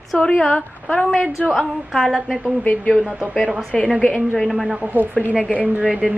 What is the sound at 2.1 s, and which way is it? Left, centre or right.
Speech, centre.